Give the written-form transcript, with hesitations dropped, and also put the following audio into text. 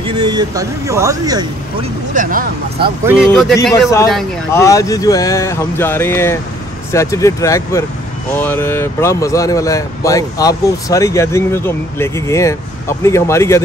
लेकिन ये तालियों की आवाज़ भी आई। थोड़ी दूर है ना साहब, कोई नहीं, जो देखेंगे वो जाएंगे। आज जो है हम जा रहे हैं सैटरडे ट्रैक पर और बड़ा मज़ा आने वाला है। बाइक आपको सारी गैदरिंग में तो हम लेके गए हैं अपनी, हमारी गैदरिंग।